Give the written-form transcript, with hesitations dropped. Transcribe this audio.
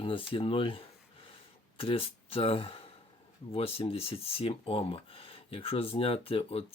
У нас є 0,387 Ома. Якщо зняти.